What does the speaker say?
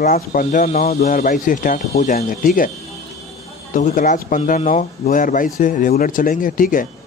Class 15/9/2022 से start हो जाएंगे, ठीक है। तो क्लास 15/9/2022 से रेगुलर चलेंगे, ठीक है।